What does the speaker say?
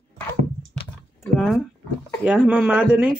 Tá? E as mamadas eu nem